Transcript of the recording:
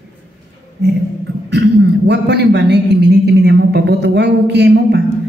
Waponin baneki miniti mini mopa boto wagu kie mopa.